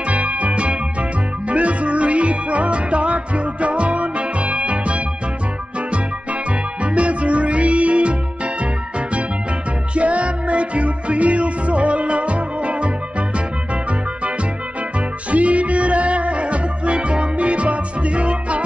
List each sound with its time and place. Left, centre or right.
0.0 s music: right
6.8 s music: right
9.9 s music: right
15.0 s music: right